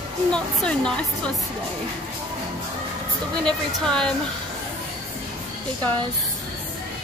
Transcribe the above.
Not so nice to us today. It's the win every time. Hey guys.